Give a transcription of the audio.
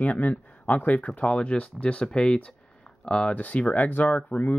Enchantment, Enclave Cryptologist, Dissipate, Deceiver Exarch,